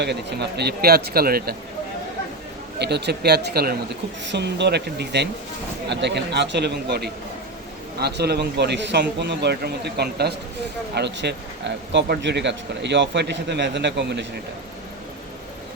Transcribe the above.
টাকা দিচ্ছি মাত্র। এই যে পেঁয়াজ কালার, এটা এটা হচ্ছে পেঁয়াজ কালারের মধ্যে খুব সুন্দর একটা ডিজাইন। আর দেখেন আঁচল এবং বডি, আঁচল এবং বডি সম্পূর্ণ বডিটার মধ্যে কন্ট্রাস্ট। আর হচ্ছে কপার জরি কাজ করা। এই যে অফ হোয়াইটের সাথে ম্যাজেন্টা কম্বিনেশন এটা।